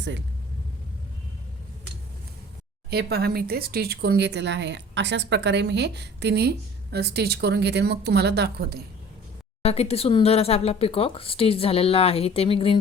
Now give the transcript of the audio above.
असेल. हे पहा, मी ते स्टिच करून घेतलेलं आहे. अशाच प्रकारे मी हे तिन्ही स्टिच करून घेते, मग तुम्हाला दाखवते. किती सुंदर असा आपला पिकॉक स्टिच झालेला आहे. इथे मी ग्रीन.